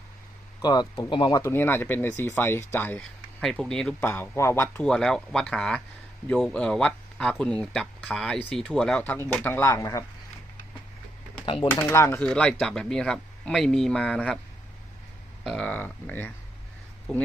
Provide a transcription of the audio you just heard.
ก็ผมก็มองว่าตัวนี้น่าจะเป็น IC ไฟจ่ายให้พวกนี้หรือเปล่า เพราะว่าวัดทั่วแล้ววัดหาโยงวัด R คูณ1จับขา IC ทั่วแล้วทั้งบนทั้งล่างนะครับ ทั้งบนทั้งล่างก็คือไล่จับแบบนี้นะครับ ไม่มีมานะครับ ไหน พวกนี้